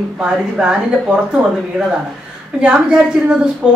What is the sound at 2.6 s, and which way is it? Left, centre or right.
A woman's voice, centre.